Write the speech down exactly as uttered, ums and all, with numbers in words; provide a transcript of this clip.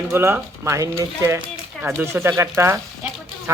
গুলো মাহিন নিচ্ছে দুশো টাকারটা।